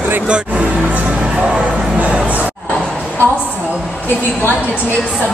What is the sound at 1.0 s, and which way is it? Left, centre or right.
Music, centre.